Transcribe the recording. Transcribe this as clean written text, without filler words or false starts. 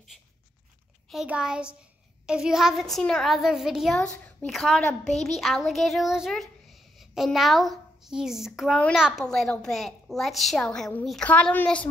Hey guys, if you haven't seen our other videos, we caught a baby alligator lizard, and now he's grown up a little bit. Let's show him. We caught him this